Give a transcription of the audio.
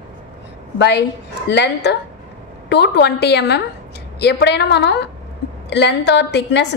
By length 220 mm. ఎప్పుడైనా మనం length are thickness.